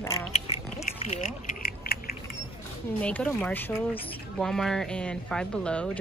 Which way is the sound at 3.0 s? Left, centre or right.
Centre.